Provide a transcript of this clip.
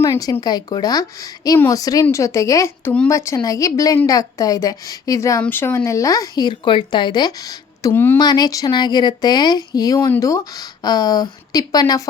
ಮೆಣಸಿನ್ಕಾಯಿ ಕೂಡ ಈ ಮೊಸರಿನ ಜೊತೆಗೆ ತುಂಬ ಚೆನ್ನಾಗಿ ಬ್ಲೆಂಡ್ ಆಗ್ತಾ ಇದೆ. ಇದರ ಅಂಶವನ್ನೆಲ್ಲ ಹೀರ್ಕೊಳ್ತಾ ಇದೆ. ತುಂಬಾ ಚೆನ್ನಾಗಿರುತ್ತೆ. ಈ ಒಂದು ಟಿಪ್ಪನ್ನು.